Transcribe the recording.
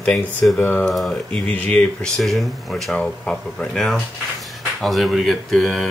Thanks to the EVGA Precision, which I'll pop up right now, I was able to get the